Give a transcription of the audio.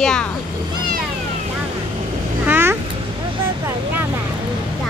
要。啊？